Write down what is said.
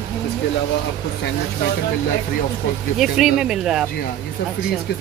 इसके अलावा आपको सैंडविच मेकर मिल रहा है free of cost. ये फ्री में मिल रहा है? जी हाँ, ये सब फ्री इसके।